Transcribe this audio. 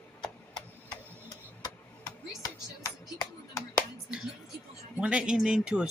Research shows that people remember ads with young people having a Want an ending to a